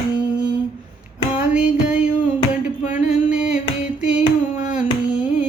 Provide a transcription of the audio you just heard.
આવી ગયું ગઢપણને વીતી યુવાની.